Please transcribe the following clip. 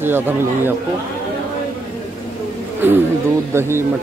ज़्यादा मिलेंगी आपको। दूध, दही।